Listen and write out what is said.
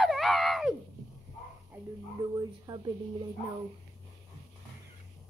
Happening? I don't know what's happening right now.